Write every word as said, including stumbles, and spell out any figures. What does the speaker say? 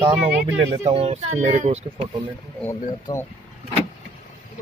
काम है वो भी ले लेता हूँ, उसकी मेरे को उसकी फोटो ले वो ले आता हूँ।